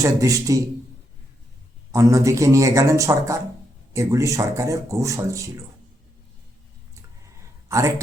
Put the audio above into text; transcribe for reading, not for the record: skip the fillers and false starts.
দৃষ্টি অন্যদিকে নিয়ে গেলেন সরকার। এগুলি সরকারের কৌশল ছিল। আরেকটা।